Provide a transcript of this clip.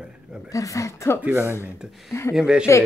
Vabbè, Perfetto. Ti verrà in mente. Io invece. Beh,